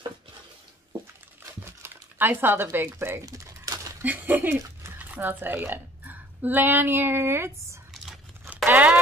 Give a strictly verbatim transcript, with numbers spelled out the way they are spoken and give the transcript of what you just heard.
I saw the big thing. What else did I get? Lanyards.